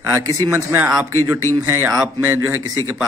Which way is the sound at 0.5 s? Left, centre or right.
Right.